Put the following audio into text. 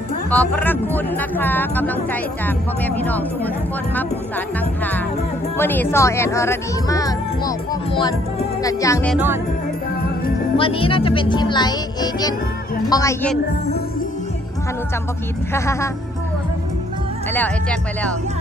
ขอบพระคุณนะคะ กำลังใจจากพ่อแม่พี่น้องทุกคนทุกคนมาปูสาดนั่งทา มื้อนี้ซอแอนอรดีมาเว้าความม่วนกันอย่างแน่นอน วันนี้น่าจะเป็นทีมไลฟ์เอเย่นของไอเย่น ถ้าหนูจำบ่ผิด ไปแล้ว ไอแจ็คไปแล้ว